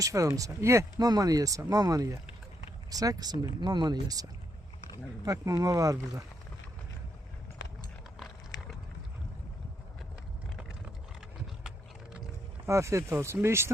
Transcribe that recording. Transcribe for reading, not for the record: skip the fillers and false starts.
Boş ver onu sen. Ye mamanı ye sen. Mamanı ye. Güzel kızım benim. Mamanı ye sen. Bak mama var burada. Afiyet olsun. Bir içtim.